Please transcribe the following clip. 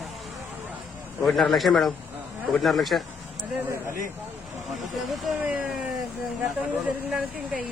1.5 లక్ష madam, 1.5 లక్ష. అదే ప్రభుత్వం గతంలో జరిగిన దానికి ఇంకా.